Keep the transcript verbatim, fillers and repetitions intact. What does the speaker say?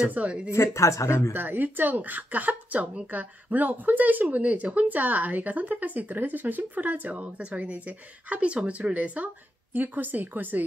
그래서 이제 셋 다 잘하면. 셋 다 일정, 그러니까 합점. 그러니까 물론 혼자이신 분은 이제 혼자 아이가 선택할 수 있도록 해주시면 심플하죠. 그래서 저희는 이제 합의 점수를 내서 일 코스, 이 코스.